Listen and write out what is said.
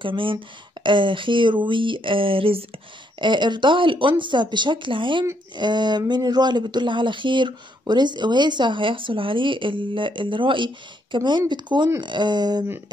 كمان خير ورزق. إرضاع الأنثى بشكل عام من الرؤى اللي بتدل على خير ورزق واسع هيحصل عليه الرائي. كمان بتكون.